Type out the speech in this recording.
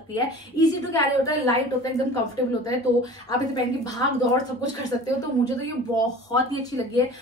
है, easy to carry होता है, लाइट होता है, एकदम कंफर्टेबल होता है, तो आप इसे पहन के भाग दौड़ सब कुछ कर सकते हो। तो मुझे तो ये बहुत ही अच्छी लगी है।